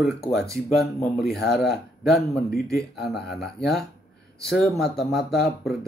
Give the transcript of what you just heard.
Berkewajiban memelihara dan mendidik anak-anaknya semata-mata.